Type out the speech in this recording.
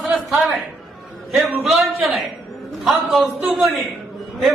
स्थान आहे, हे मृगलांचन आहे, हा कौस्तुभमणी हे.